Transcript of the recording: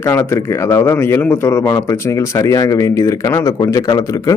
காலத்திற்கு, அதாவது அந்த எலும்பு தொடர்பான பிரச்சனைகள் சரியாக வேண்டியதற்கான அந்த கொஞ்ச காலத்திற்கு.